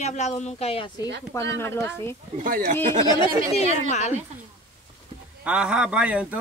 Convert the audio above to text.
Hablado nunca ella así, cuando me habló así. Vaya. Y yo me sentí mal. Ajá, vaya, entonces.